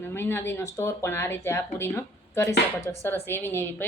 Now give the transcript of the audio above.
મહિના દીનો સ્ટોર પણ આ રીતે આ પૂરીનો કરી શકો છો. સરસ એવી ને એવી.